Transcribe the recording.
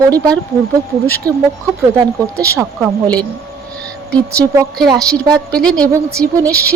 পরিবার পূর্বপুরুষকে মোক্ষ প্রদান করতে সক্ষম হলেন। পিতৃপক্ষের আশীর্বাদ পেলেন এবং জীবনের।